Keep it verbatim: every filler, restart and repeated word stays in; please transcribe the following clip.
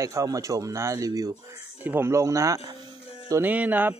เข้ามาชมนะฮะรีวิวที่ผมลงนะฮะ ตัวนี้นะครับ